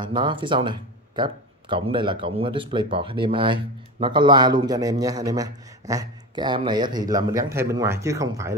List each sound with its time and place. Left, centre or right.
0.0 s speech: centre